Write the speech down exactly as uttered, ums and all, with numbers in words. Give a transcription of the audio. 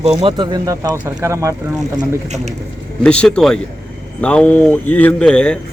ಬಹುಮತದಿಂದ ತಾವು ಸರ್ಕಾರ ಮಾಡ್ತಾರೆ ಅನ್ನುವಂಥ ನಂಬಿಕೆ ತಮಗಿದೆ? ನಿಶ್ಚಿತವಾಗಿ. ನಾವು ಈ ಹಿಂದೆ.